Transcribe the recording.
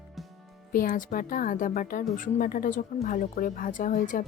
পেঁয়াজ বাটা, আদা বাটা, রসুন বাটাটা যখন ভালো করে ভাজা হয়ে যাবে।